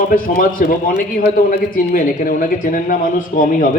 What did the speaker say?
সমাজসেবক, অনেকেই হয়তো ওনাকে চিনবেন, এখানে ওনাকে চেনেন না মানুষ কমই হবে।